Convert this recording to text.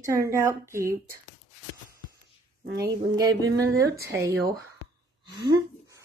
Turned out cute. I even gave him a little tail.